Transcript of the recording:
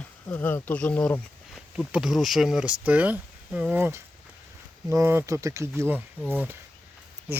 Тоже норм. Тут під грушею не росте. От. Ну, то таке діло. От.